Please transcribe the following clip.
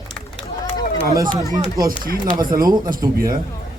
Mamy szczęśliwych gości na weselu, na ślubie.